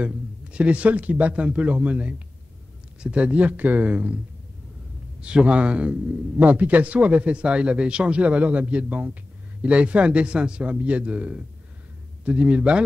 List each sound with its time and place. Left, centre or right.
0.0 s a man's voice: right
5.2 s a man's voice: right